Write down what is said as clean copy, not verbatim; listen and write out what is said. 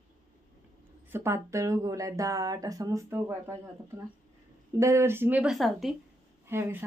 असं पातळ उगवलाय, दाट असा मस्त उगवाय पाहिजे होता, पण दरवर्षी मी बसावती, ह्यावेळेस.